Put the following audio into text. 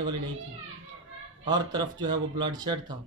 वाली नहीं थी। हर तरफ जो है वो ब्लड शेड था।